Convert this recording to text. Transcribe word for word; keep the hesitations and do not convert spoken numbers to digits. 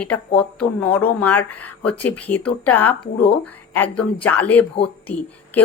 এটা কত নরম আর হচ্ছে ভেতরটা পুরো একদম জালে ভর্তি। কেউ।